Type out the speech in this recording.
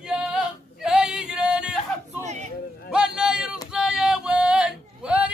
يا يجراني حطو ولا يرضى يا وين.